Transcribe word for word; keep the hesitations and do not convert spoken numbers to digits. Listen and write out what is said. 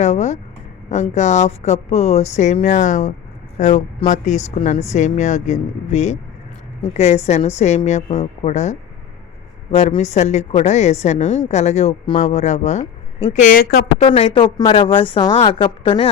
రవ్వ ఇంకా half cup సేమియా ఉప్మా తీసుకున్నాను. సేమియా ఇవి ఇంకా వేసాను. సేమియా కూడా వర్మిసల్లి కూడా వేసాను. ఇంకా అలాగే ఉప్మా రవ్వ, ఇంకా ఏ కప్పుతోనైతే ఉప్మా రవ్వ వేసామో ఆ కప్పుతోనే.